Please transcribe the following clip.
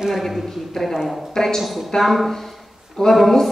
Energetiky, predaja. Prečo sú tam? Lebo